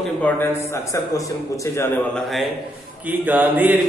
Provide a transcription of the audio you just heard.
Important अक्सर question पूछे जाने वाला है कि गांधी।